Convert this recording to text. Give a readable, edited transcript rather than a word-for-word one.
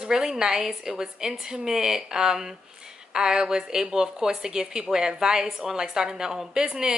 It was really nice. It was intimate. I was able, of course, to give people advice on like starting their own business.